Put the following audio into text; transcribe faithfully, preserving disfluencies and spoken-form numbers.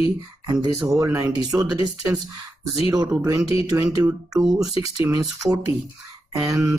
And this whole ninety. So the distance zero to twenty, twenty to sixty means forty, and.